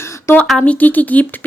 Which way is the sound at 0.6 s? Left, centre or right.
Left.